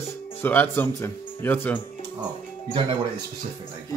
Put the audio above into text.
So add something. Your turn. Oh, you don't know what it is specifically?